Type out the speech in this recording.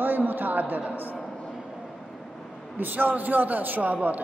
متعدد است، بسیار زیاد است شعبات.